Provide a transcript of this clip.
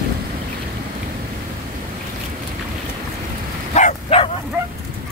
(no speech)